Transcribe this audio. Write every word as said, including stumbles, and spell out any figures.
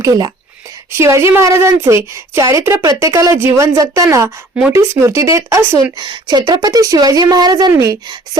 केला. शिवाजी महाराजांचे चारित्र्य प्रत्येकाला जीवन जगताना मोठी स्मृती देत असून छत्रपती शिवाजी महाराजांनी.